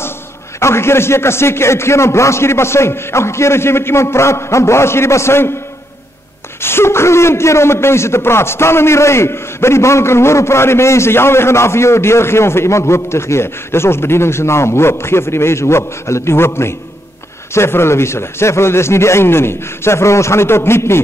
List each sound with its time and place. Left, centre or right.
0.6 s a man's voice: left
6.6 s a man's voice: left